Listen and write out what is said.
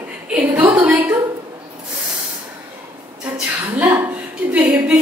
এনে দেবো তোমায় একটু। যা ঝাল না, কিন্তু হেব্বি।